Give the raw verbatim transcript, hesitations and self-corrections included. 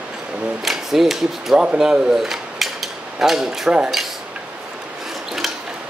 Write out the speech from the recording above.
And then, see, it keeps dropping out of the out of the tracks.